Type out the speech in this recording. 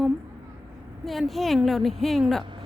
ม นี่อันแห้งแล้ว นี่แห้งแล้ว